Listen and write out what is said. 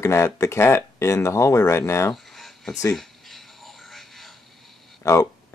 Looking at the cat in the hallway right now. Let's see. Oh.